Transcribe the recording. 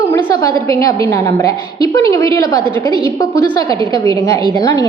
முழுசாக பார்த்துருப்பீங்க அப்படின்னு நான் நம்புறேன். இப்போ நீங்கள் வீடியோவில் பார்த்துட்டு இருக்கிறது இப்போ புதுசாக கட்டியிருக்க வீடுங்க. இதெல்லாம் நீங்கள்